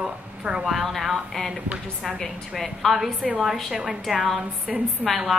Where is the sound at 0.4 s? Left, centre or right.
Centre.